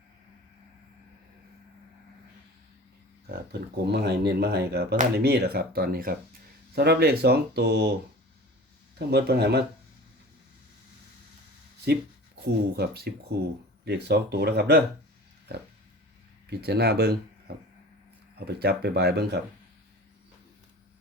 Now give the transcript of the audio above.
ครับเพิ่นกลมมาให้เน้นมาให้ครับเพราะท่านได้มีแหละครับ ตอนนี้ครับสำหรับเลขสองตัว ทั้งหมดเพิ่นให้มา10คู่ครับ10คู่เลขสองตัวแล้วครับเด้อครับ พิจารณาเบิ่งครับ เอาไปจับไปบายเบิ่งครับ